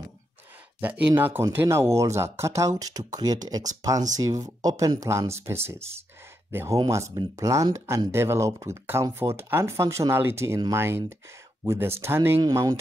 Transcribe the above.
The inner container walls are cut out to create expansive open plan spaces. The home has been planned and developed with comfort and functionality in mind, with the stunning mountain.